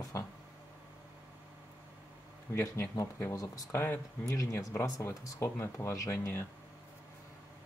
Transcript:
Верхняя кнопка его запускает, нижняя сбрасывает в исходное положение.